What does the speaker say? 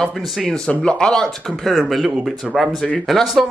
I've been seeing some, I like to compare him a little bit to Ramsey, and that's not